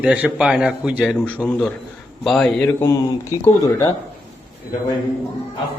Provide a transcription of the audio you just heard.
দেশে পায় না খুঁজে এরকম সুন্দর। ভাই এরকম কি কবুতর এটা? এটা ভাই।